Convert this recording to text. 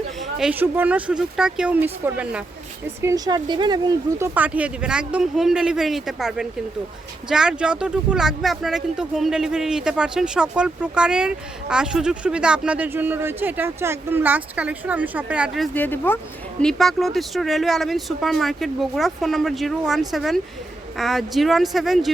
এই সুবর্ণ সুযোগটা কেউ মিস করবেন না। স্ক্রিনশট দিবেন এবং দ্রুত পাঠিয়ে দিবেন। একদম হোম ডেলিভারি নিতে পারবেন কিন্তু, যার যতটুকু লাগবে আপনারা কিন্তু হোম ডেলিভারি নিতে পারছেন। সকল প্রকারের সুযোগ সুবিধা আপনাদের জন্য রয়েছে। এটা হচ্ছে একদম লাস্ট কালেকশন। আমি শপের অ্যাড্রেস দিয়ে দিব, Nipa cloth store, railway Alamin super market, Bogura. Phone number 017 017।